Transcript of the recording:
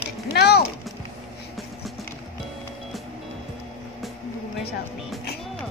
No! Boomers help me.